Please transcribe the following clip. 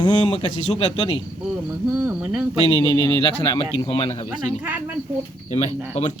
เออมันก็สิสุกแล้วตัวนี้ เออมือฮื้อมือนึง นี่นี่นี่นี่ลักษณะมันกินของมันนะครับ วัน FC อังคารวันพุธ เห็นไหมพอมัน